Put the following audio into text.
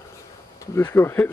Just go hit.